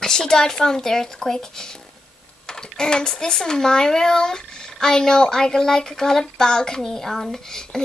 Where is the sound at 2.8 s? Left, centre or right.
Left.